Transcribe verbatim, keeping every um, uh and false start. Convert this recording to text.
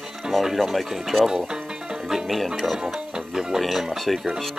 As long as you don't make any trouble or get me in trouble or give away any of my secrets.